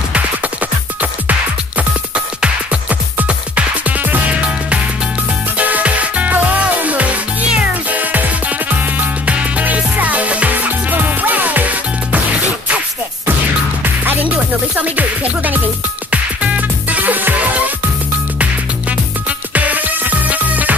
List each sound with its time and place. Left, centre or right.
0.1 s music: right
1.8 s music: right
5.6 s music: right
10.9 s music: right
14.8 s music: right
19.5 s music: right